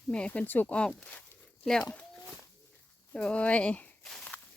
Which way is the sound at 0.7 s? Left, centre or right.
Centre.